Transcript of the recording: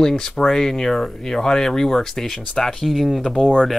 spray in your hot air rework station. Start heating the board.